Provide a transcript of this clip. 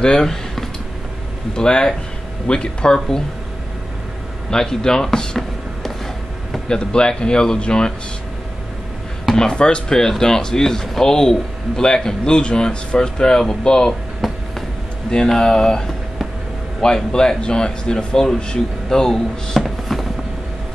There, black, wicked purple, Nike Dunks. Got the black and yellow joints. And my first pair of Dunks, these old black and blue joints. First pair I ever bought. Then white and black joints. Did a photo shoot with those.